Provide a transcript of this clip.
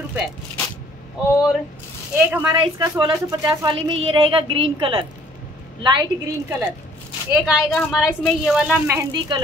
रुपए। और एक हमारा इसका 1650 वाली में ये रहेगा green colour, light green colour. एक आएगा हमारा इसमें ये वाला मेहंदी कलर।